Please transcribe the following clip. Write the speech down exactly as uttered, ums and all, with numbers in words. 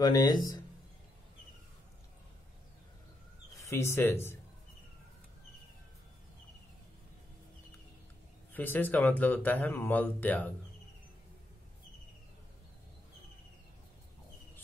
One is faeces. Faeces का मतलब होता है मल त्याग।